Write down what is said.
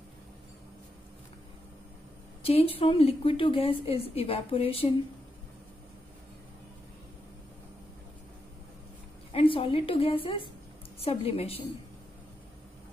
Change from liquid to gas is evaporation and solid to gas is sublimation.